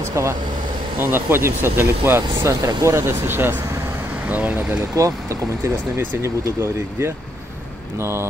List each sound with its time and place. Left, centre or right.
0.0 s vehicle: right
0.9 s speech: right
4.9 s speech: right